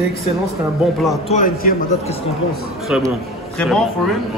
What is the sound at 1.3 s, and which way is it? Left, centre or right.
Speech, left.